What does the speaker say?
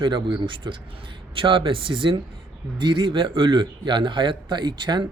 Şöyle buyurmuştur. Kabe sizin diri ve ölü, yani hayatta iken.